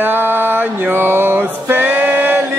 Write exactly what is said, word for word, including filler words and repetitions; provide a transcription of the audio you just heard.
Cumpleaños feliz.